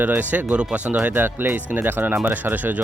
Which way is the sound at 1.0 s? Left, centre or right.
Right.